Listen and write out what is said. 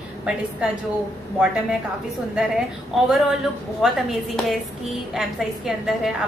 But इसका जो bottom है काफ़ी सुंदर है। ओवरऑल लुक बहुत अमेजिंग है इसकी, एम साइज के अंदर है। आप।